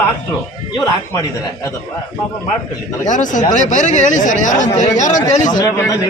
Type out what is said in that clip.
Actor, ಇವ್ರು act ಮಾಡಿದ್ದಾರೆ ಅದಲ್ವಾ? ಪಾಪ ಮಾಡ್ಕೊಳ್ಳಿ. ಯಾರು ಸರ್? ಬಹಿರಂಗ ಹೇಳಿ ಸರ್, ಯಾರು ಅಂತ ಹೇಳಿ, ಯಾರು ಅಂತ ಹೇಳಿ ಸರ್. ಸಮಯ ಬಂದಾಗ.